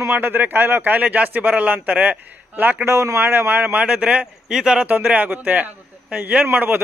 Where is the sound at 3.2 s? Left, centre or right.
Right.